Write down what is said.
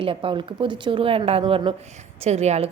അപ്പോൾ അവൾക്ക് പൊതിച്ചോറ് വേണ്ടാന്ന് പറഞ്ഞു. ചെറിയ ആൾ.